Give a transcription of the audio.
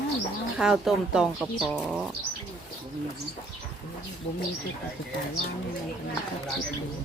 ข้าวต้มตองกระป๋อ บ่มีจุดกระป๋อว่างเลยกำลังตัดคลิปอยู่